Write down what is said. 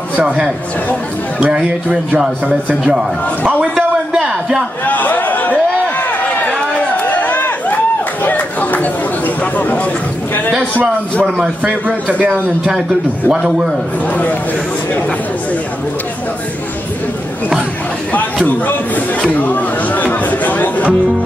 So hey, we are here to enjoy, so let's enjoy. Are we doing that, yeah? Yeah? Yeah. This one's one of my favorites, again entitled What a World. 1, 2, 3, 4.